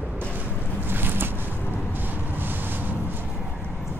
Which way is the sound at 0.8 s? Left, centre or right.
Right.